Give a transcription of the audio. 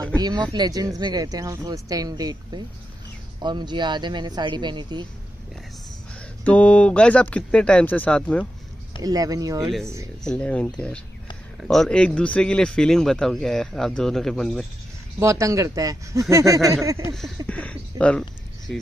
Game of legends में गए थे हम first time date पे, और मुझे याद है मैंने साड़ी पहनी थी। तो गाइस आप कितने टाइम से साथ में हो? 11 years. 11th year. और एक दूसरे के लिए फीलिंग बताओ क्या है आप दोनों के मन में? बहुत तंग करता है। और।